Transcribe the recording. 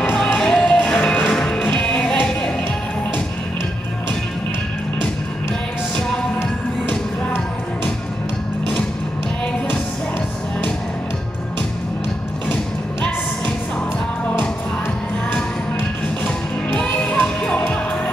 Make up your mind.